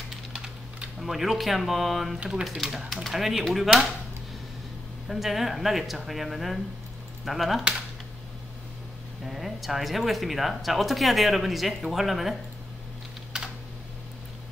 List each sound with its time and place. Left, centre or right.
0.1 s typing: centre
0.9 s speech: centre
5.0 s speech: centre
9.2 s speech: centre